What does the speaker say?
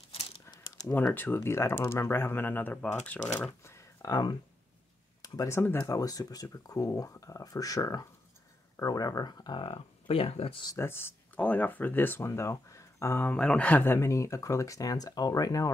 one or two of these. I don't remember. I have them in another box or whatever. But it's something that I thought was super, super cool for sure or whatever. But yeah, that's all I got for this one though. I don't have that many acrylic stands out right now.